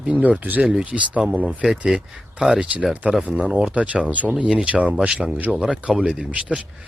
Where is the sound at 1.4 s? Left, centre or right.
Right.